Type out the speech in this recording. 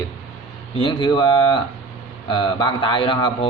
นี่ยังถือว่าบางตาอยู่นะครับเพราะ